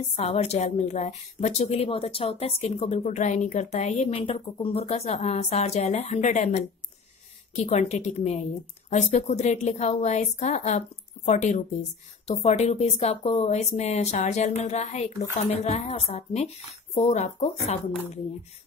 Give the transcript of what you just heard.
Shower gel मिल रहा है, बच्चों के लिए बहुत अच्छा होता है, स्किन को बिल्कुल ड्राई नहीं करता है। ये मिंट और कुकुम्बर का शावर जेल है, 100 ml की क्वांटिटी में है ये, और इस पर खुद रेट लिखा हुआ है इसका 40 रुपीज़। तो 40 रुपीज़ का आपको इसमें शावर जेल मिल रहा है, एक लूफा मिल रहा है और साथ में 4 आपको साबुन मिल रही है।